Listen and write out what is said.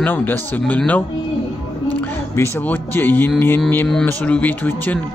ነው፣ ደስ የሚል ነው። ቤተሰቦች ይህን የሚመስሉ ቤቶችን።